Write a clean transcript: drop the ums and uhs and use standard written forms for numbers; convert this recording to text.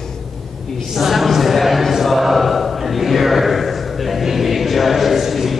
He summons the heavens above and the earth, that he may judge his people.